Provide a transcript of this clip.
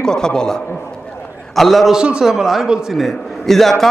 কথা বলা। আল্লাহ রসুল সাল্লাল্লাহু, আমি বলছি না, ইজা।